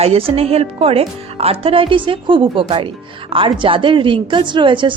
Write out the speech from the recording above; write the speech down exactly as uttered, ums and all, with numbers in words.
ডাইজেশনে help করে, আর্থারাইটিসে খুব উপকারী। আর যাদের রিঙ্কলস রয়েছে।